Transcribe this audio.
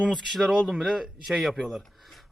Kişiler oldum bile şey yapıyorlar.